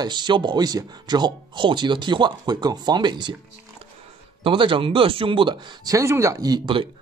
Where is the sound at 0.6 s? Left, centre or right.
Right.